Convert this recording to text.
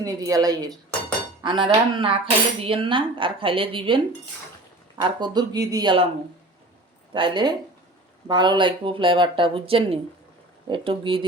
চিনি দিয়া লাইয়ের। আনারা না খাইলে দিয়েন না, আর খাইলে দিবেন। আর কদ্দুর ঘি দিয়ে এলাম, তাইলে ভালো লাগবো ফ্লেভারটা, বুঝছেন নি? একটু ঘি।